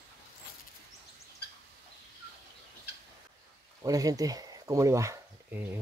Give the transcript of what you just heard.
Hola gente, ¿cómo le va?